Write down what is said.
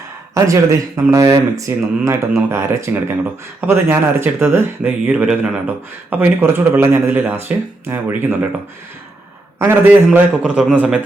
അതിനുശേഷം ദേ നമ്മുടെ മിക്സി നന്നായിട്ടൊന്ന് നമുക്ക് അരച്ചിങ്ങെടുക്കാം കേട്ടോ. അപ്പോൾ അത് ഞാൻ അരച്ചെടുത്തത് ഇത് ഈ ഒരു പരുവത്തിനാണ് കേട്ടോ. അപ്പോൾ ഇനി കുറച്ചുകൂടെ വെള്ളം ഞാനിതിൽ ലാസ്റ്റ് ഒഴിക്കുന്നുണ്ട് കേട്ടോ. അങ്ങനെ ദേ നമ്മളെ കുക്കർ തുറക്കുന്ന സമയത്ത്.